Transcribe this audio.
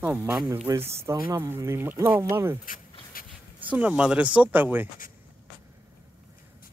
No mames, güey. Está una... No mames. Es una madresota, güey.